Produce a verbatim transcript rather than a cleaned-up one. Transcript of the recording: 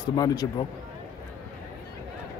The manager, bro.